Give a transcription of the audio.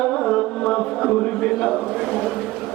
মাফ করবে না।